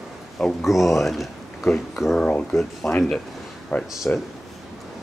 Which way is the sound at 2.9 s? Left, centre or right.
Centre.